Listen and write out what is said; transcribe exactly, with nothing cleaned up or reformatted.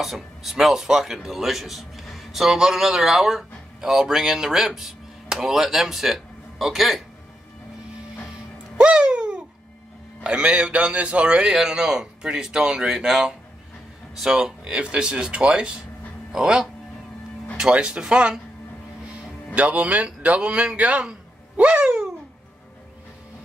Awesome. Smells fucking delicious. So about another hour, I'll bring in the ribs and we'll let them sit. Okay. Woo! I may have done this already. I don't know. I'm pretty stoned right now. So if this is twice, oh well. Twice the fun. Double mint, double mint gum. Woo!